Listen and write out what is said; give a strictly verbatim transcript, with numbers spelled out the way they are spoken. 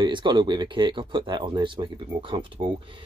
It's got a little bit of a kick. I've put that on there to make it a bit more comfortable.